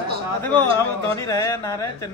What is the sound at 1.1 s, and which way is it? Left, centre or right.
Speech, centre.